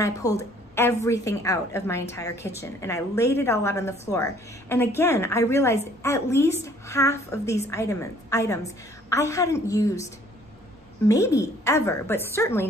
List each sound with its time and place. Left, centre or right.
0.0 s a woman's voice: centre
11.1 s a woman's voice: centre